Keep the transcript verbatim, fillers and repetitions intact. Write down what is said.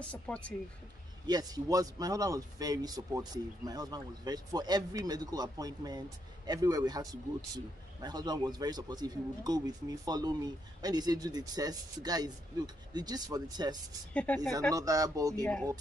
Supportive. Yes, he was. My husband was very supportive. My husband was very, for every medical appointment, everywhere we had to go to, my husband was very supportive. He would go with me, follow me. When they say do the tests, guys, look, the gist for the tests is another ball game Yeah..